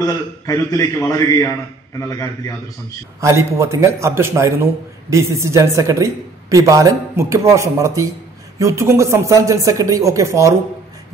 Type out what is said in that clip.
കൂടുതൽ കരുത്തിലേക്ക് വളരുകയാണ് എന്നുള്ള കാര്യത്തിൽ യാതൊരു സംശയവും. അലി പൂവത്തിങ്ങൽ അധ്യക്ഷനായിരുന്നു. DCC general secretary P Balan മുഖ്യപ്രഭാഷണം നടത്തി. യൂത്ത് കോൺഗ്രസ് സംസ്ഥാന general secretary OK Farooq,